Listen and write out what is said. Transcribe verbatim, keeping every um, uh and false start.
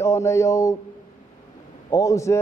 Oonayow oo use.